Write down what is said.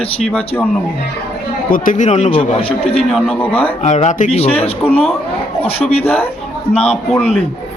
শিব আছে, অন্নভোগ হয়। প্রত্যেকদিন অন্নভোগ হয়। 365 দিন অন্নভোগ হয়। আর রাতে কি ভোগ হয়? বিশেষ কোনো অসুবিধায় না পড়লে।